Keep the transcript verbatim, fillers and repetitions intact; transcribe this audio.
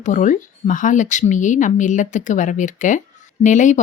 பொருள் மகாலட்சுமியை நம் இல்லத்துக்கு வரவேற்க நிலை.